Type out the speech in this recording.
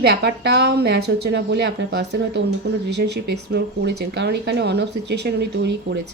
ব্যাপারটা ম্যাচ হচ্ছে না বলে আপনার পার্সন হয়তো অন্য কোনো রিলেশনশিপ এক্সপ্লোর করেছেন, কারণ এখানে on of situation উনি তৈরি করেছেন।